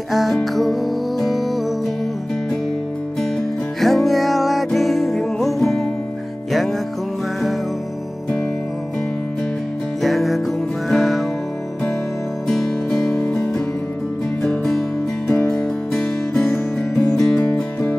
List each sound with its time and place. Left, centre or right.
0.1 s music: centre
3.8 s music: centre
10.0 s music: centre
12.4 s music: centre